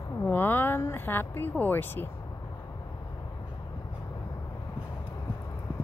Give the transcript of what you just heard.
One happy horsey.